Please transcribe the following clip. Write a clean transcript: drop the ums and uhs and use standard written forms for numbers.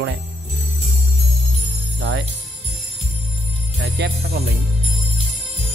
Này. Đấy. Đấy, chép rất là mịn.